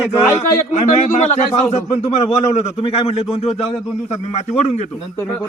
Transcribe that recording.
ऐका एक मिनिट, मी तुम्हाला काय सांगतो. पावसात पण तुम्हाला बोलावलं होतं, तुम्ही काय म्हटले, 2 दिवस जाऊ द्या, 2 दिवसात मी माती ओढून घेतो. नंतर मी.